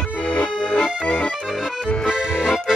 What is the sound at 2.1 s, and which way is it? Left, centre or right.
Accordion, centre.